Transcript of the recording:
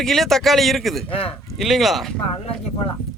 இயற்கையிலே தக்காளி இருக்குது இல்லைங்களா? அண்ணாச்சி பழம்.